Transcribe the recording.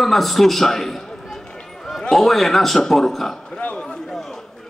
Nas slušaj. Ovo je naša poruka.